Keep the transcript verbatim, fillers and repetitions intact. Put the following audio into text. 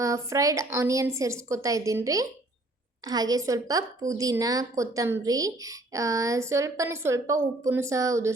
Fried onion ಸೇರಿಸ್ಕೊತಾ ಇದ್ದೀನಿ ರೀ. ಹಾಗೆ ಸ್ವಲ್ಪ ಪುದೀನ, ಕೊತ್ತಂಬರಿ, ಸ್ವಲ್ಪನೇ ಸ್ವಲ್ಪ ಉಪ್ಪನ್ನು ಸಹ ಉದುರ್ಸ್.